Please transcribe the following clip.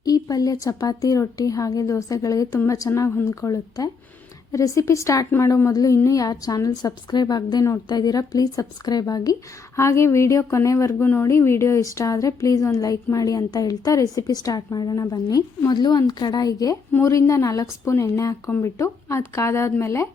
ಈ ಪಲ್ಯ ಚಪಾತಿ, ರೊಟ್ಟಿ ಹಾಗೆ ದೋಸೆಗಳಿಗೆ ತುಂಬ ಚೆನ್ನಾಗಿ ಹೊಂದ್ಕೊಳ್ಳುತ್ತೆ. ರೆಸಿಪಿ ಸ್ಟಾರ್ಟ್ ಮಾಡೋ ಮೊದಲು ಇನ್ನೂ ಯಾರು ಚಾನಲ್ ಸಬ್ಸ್ಕ್ರೈಬ್ ಆಗದೆ ನೋಡ್ತಾ ಇದ್ದೀರಾ, ಪ್ಲೀಸ್ ಸಬ್ಸ್ಕ್ರೈಬ್ ಆಗಿ. ಹಾಗೆ ವಿಡಿಯೋ ಕೊನೆವರೆಗೂ ನೋಡಿ. ವಿಡಿಯೋ ಇಷ್ಟ ಆದರೆ ಪ್ಲೀಸ್ ಒಂದು ಲೈಕ್ ಮಾಡಿ ಅಂತ ಹೇಳ್ತಾ ರೆಸಿಪಿ ಸ್ಟಾರ್ಟ್ ಮಾಡೋಣ ಬನ್ನಿ. ಮೊದಲು ಒಂದು ಕಡಾಯಿಗೆ 3ರಿಂದ 4 ಸ್ಪೂನ್ ಎಣ್ಣೆ ಹಾಕ್ಕೊಂಡ್ಬಿಟ್ಟು ಅದು ಕಾದಾದ್ಮೇಲೆ.